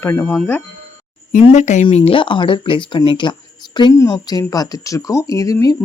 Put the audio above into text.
பண்ணுவாங்க. இந்த டைமிங்கில் ஆர்டர் ப்ளேஸ் பண்ணிக்கலாம். Spring mop chain பார்த்துட்ருக்கோம். இதுவுமே.